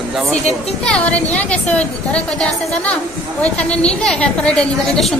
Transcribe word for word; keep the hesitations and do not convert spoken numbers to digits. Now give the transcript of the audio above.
সিটের থেকে ওরে নিয়ে গেছে, ওই ভিতরে কয়টা আছে জানো, ওইখানে নিলে এরপরে ডেলিভারিটা।